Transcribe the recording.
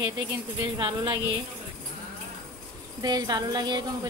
খেতে কিন্তু বেশ ভালো লাগে, বেশ ভালো লাগে এরকম করে।